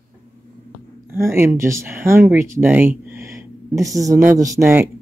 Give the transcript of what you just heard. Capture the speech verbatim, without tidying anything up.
I am just hungry today. This is another snack.